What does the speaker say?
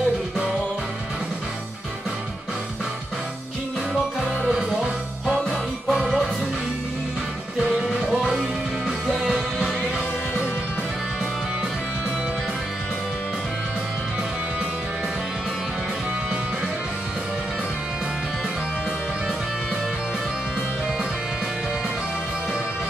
るの。君も変われるよ、ほんの一歩をついておいで。